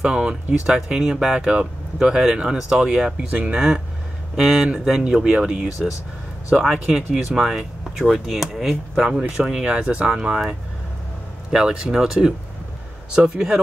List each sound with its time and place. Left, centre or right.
0.0 s speech: centre
3.3 s speech: right
8.1 s speech: centre
11.5 s speech: centre